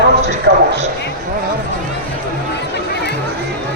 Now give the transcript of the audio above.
শিক্ষাবর্ষ।